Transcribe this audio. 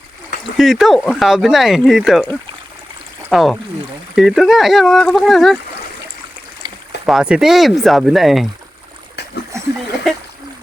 Hito! Sabi na eh, hito. Oh, hito nga. Ayan mga kapakners ha. Positive, sabi na eh.